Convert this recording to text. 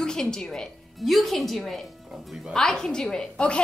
You can do it. You can do it. I believe I can do it. Okay.